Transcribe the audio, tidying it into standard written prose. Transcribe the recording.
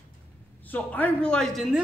So I realized in this